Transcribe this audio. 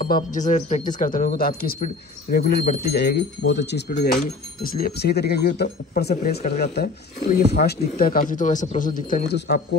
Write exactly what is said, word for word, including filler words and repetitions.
अब आप जैसे प्रैक्टिस करते रहोगे तो आपकी स्पीड रेगुलर बढ़ती जाएगी, बहुत अच्छी स्पीड हो जाएगी। इसलिए सही तरीका ये होता है, ऊपर से प्रेस कर जाता है तो ये फास्ट दिखता है काफ़ी, तो ऐसा प्रोसेस दिखता नहीं। तो आपको।